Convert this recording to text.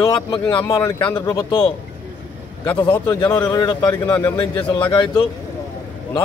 వ్యూహాత్మకంగా అమ్మాలని కేంద్ర ప్రభుత్వం గత సంవత్సరం జనవరి 27వ తారీఖున నిర్ణయం చేసిన లగాయతు.